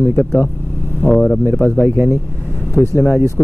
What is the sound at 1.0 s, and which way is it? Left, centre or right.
Speech, left.